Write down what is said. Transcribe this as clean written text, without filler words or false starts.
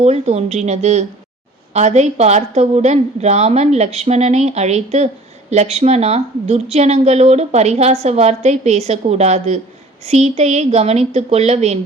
போல் தோன்றினது. அதைப் பார்த்தவுடன் ராமன் லக்ஷ்மணனை அழைத்து, லக்ஷ்மணா, துர்ஜனங்களோடு பரிகாச வார்த்தை பேசக்கூடாது. சீதையை கவனித்துக் கொள்ள வேண்டும்.